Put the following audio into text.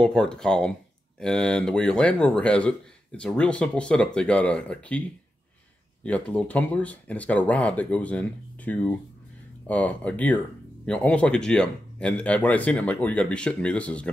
Apart the column, and the way your LandRover has it, it's a real simple setup. They got a key, you got the little tumblers, and it's got a rod that goes in to a gear, you know, almost like a GM. And when I seen it, I'm like, oh, you got to be shitting me. This is going